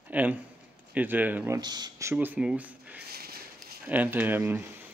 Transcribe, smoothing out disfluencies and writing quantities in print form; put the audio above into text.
And it runs super smooth. And